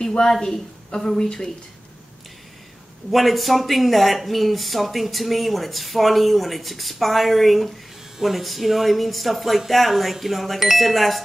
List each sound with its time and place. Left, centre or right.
0.0 s speech: centre
3.1 s speech: centre